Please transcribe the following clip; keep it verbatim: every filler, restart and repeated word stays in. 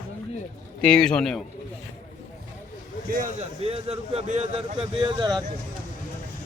ત્રેવીસો નેવું. બે હજાર, બે હજાર રૂપિયા, બે હજાર રૂપિયા, બે હજાર હાથે.